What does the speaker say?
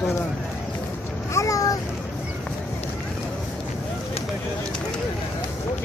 Hello.